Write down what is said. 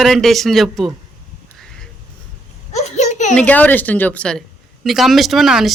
ఎవరంటే ఇష్టం చెప్పు. నీకెవరు ఇష్టం చెప్పు. సరే, నీకు అమ్మ ఇష్టమా నాన్న?